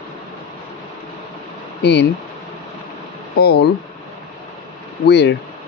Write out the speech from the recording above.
In all were.